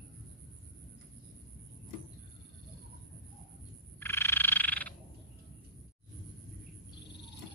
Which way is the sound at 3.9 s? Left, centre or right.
Centre.